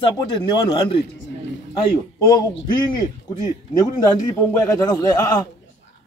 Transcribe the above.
Supported nevanhu 100, aiwa, being kuti nekuti ndandiripo nguva yakati akazodai, aa.